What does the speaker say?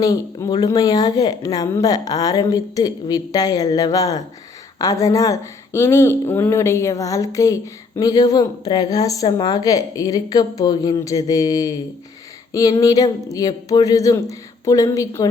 முழுமையாக நம்ப ஆரம்பித்து விட்டாய் அல்லவா? அதனால் இனி உன்னுடைய வாழ்க்கை மிகவும் பிரகாசமாக இருக்கப் போகின்றது. என்னிடம் எப்பொழுதும் புலம்பிக்.